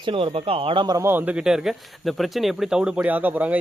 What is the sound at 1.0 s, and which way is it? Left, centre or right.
Speech, right.